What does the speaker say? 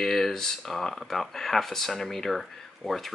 Is about half a centimeter or 3.